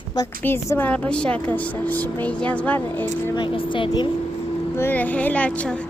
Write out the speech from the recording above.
Bak bizim araba şu arkadaşlar. Şu beyaz var ya, evlerime gösterdiğim. Böyle helal.